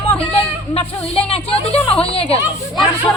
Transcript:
হিলে মাছ হিলে নাচিয়ে দিল না, হয়ে গেল।